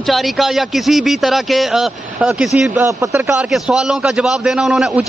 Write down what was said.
कर्मचारी का या किसी भी तरह के किसी पत्रकार के सवालों का जवाब देना उन्होंने उचित।